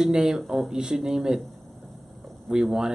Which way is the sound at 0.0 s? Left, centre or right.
Centre.